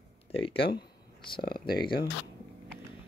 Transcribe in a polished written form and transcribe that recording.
There you go. So there you go.